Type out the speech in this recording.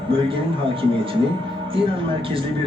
Bölgenin hakimiyetini İran merkezli bir